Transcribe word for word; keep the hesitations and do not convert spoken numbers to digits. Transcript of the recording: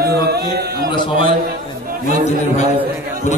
হককে আমরা সবাই মহিউদ্দিনের ভাইয়ের।